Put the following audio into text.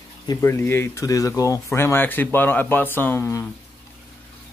He barely ate 2 days ago. For him, I actually bought some.